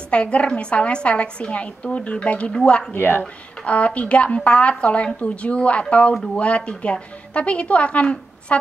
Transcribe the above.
Stagger misalnya seleksinya itu dibagi dua gitu. 3, 4 kalau yang 7 atau 2, 3. Tapi itu akan